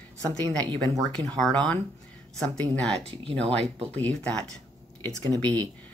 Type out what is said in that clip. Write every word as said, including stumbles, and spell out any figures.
Something that you've been working hard on, something that, you know, I believe that it's gonna be